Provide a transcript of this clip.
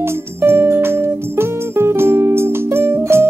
(no speech)